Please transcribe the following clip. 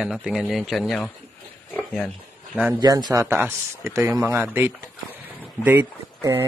Ano, tingnan niyo yung tiyan niya, oh. Yan. Nandyan sa taas. Ito yung mga date. Date.